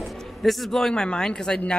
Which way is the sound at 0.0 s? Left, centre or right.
Centre.